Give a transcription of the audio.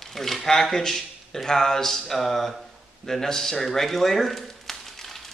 There's a package that has the necessary regulator.